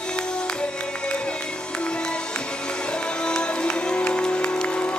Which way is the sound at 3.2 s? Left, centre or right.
Left.